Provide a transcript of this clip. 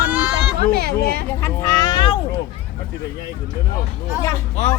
ลูกลูก อย่าทันเท้า ลูกมันจะได้ใหญ่ขึ้นเร็วๆลูก อย่า